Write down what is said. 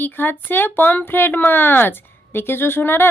কি খাচ্ছে? পমফ্রেট মাছ। দেখেছো সোনারা?